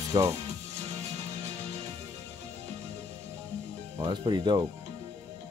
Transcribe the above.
Let's go. Oh, that's pretty dope.